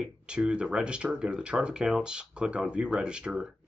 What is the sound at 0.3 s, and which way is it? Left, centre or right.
Speech, centre.